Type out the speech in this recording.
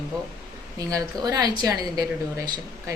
നിങ്ങൾക്ക് ഒരാഴ്ചയാണ് ഇതിന്റെ ഒരു ഡ്യൂറേഷൻ.